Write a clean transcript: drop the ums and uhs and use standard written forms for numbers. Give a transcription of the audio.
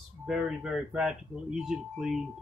Very, very practical, easy to clean.